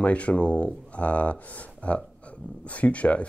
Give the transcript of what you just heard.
Transformational future, if